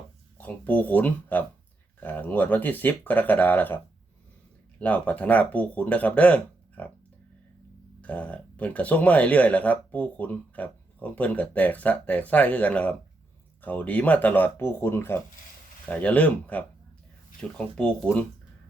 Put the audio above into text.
ของปูขุนครับ ก็งวดวันที่10กรกฎาคมแล้วครับ เล่าพัฒนาปูขุนนะครับเด้อครับ ก็เพิ่นก็ส่งมาให้เรื่อยแหละครับ ปูขุนครับของเพิ่นก็แตกสะแตกไส้คือกันแหละครับ เขาดีมาตลอดปูขุนครับ ก็อย่าลืมครับ ชุดของปูขุน